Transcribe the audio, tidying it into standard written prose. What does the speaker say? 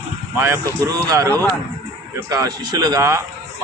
మా యొక్క గురువు గారు యొక్క శిష్యులుగా.